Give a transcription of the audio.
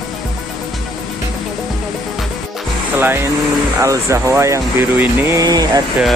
Selain Al-Zahwa yang biru ini, ada